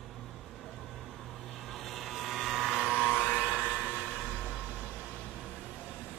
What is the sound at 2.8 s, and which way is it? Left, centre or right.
Vehicle, left.